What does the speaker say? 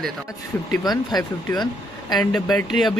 देता हूँ। 51 551 and battery अभी।